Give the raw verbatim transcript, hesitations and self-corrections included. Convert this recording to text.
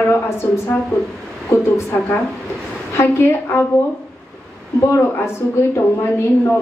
Aro achomsa kutuk saka. Hakhe abo borok achugwi tongmani.